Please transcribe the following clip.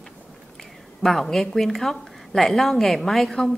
Bảo nghe Quyên khóc, lại lo ngày mai không.